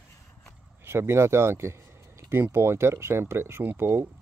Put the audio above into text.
Se abbinate anche il pinpointer sempre su un POW.